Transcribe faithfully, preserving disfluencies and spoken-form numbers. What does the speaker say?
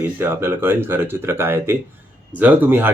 येईल, तेव्हा आपल्याला कळेल खरं चित्र काय आहे ते. जर तुम्ही हा